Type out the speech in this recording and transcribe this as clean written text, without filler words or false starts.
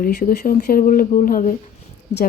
শুধু সংসার বললে ভুল হবে। যা।